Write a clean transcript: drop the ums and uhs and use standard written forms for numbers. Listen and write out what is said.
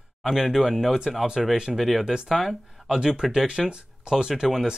I'm going to do a notes and observation video this time. I'll do predictions closer to when the